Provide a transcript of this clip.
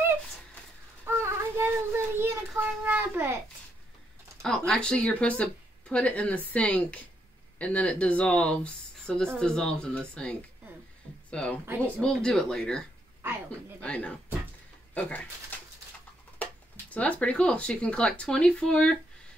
Oh, I got a little unicorn rabbit. Oh, actually, you're supposed to put it in the sink, and then it dissolves. So this dissolves in the sink. Oh. So we'll do it later. I opened it. I know. Okay. So that's pretty cool. She can collect 24